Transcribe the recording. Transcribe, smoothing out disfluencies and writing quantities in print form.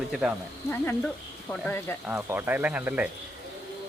വിളിച്ചിട്ടാ വന്നേ. ഞാൻ കണ്ടു ഫോട്ടോയൊക്കെ. ആ, ഫോട്ടോ എല്ലാം കണ്ടല്ലേ?